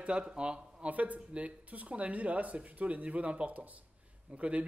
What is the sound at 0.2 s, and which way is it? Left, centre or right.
A man's voice, centre.